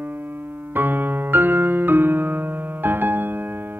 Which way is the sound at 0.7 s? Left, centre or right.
Right.